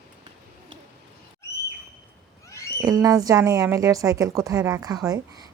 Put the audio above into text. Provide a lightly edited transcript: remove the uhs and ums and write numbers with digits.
ইলনাজ জানে অ্যামেলিয়ার সাইকেল কোথায় রাখা হয়।